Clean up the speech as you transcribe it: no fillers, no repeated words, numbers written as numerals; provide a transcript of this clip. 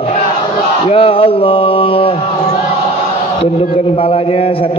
Ya Allah. Tundukkan kepalanya satu.